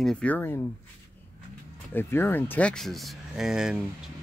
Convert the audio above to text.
If you're in Texas and